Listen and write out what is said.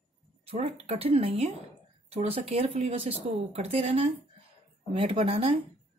थोड़ा कठिन नहीं है, थोड़ा सा केयरफुली बस इसको करते रहना है, मैट बनाना है।